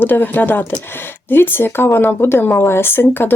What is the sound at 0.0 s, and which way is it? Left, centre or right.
Speech, left.